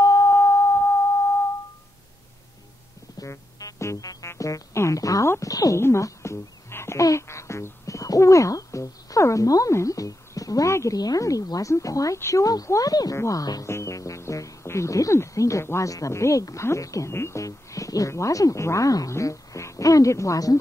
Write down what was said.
And out came a, well, for a moment, Raggedy Andy wasn't quite sure what it was. He didn't think it was the big pumpkin. It wasn't round, and it wasn't